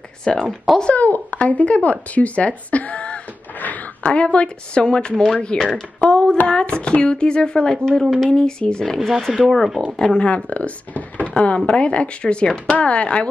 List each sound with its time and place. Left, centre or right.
0.2 s speech: centre
0.9 s a woman's voice: left